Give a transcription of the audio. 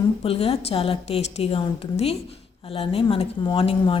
సింపుల్గా చాలా టేస్టీగా ఉంటుంది. అలానే మనకి మార్నింగ్.